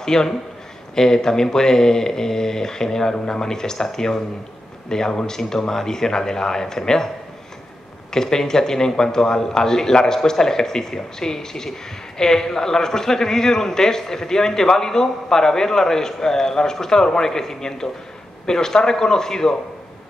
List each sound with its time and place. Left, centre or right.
0.0 s a man's voice: centre
8.1 s a man's voice: centre